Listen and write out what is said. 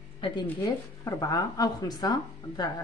غادي ندير 4 او 5.